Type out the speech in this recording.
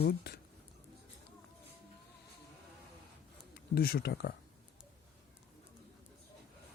200 টাকা।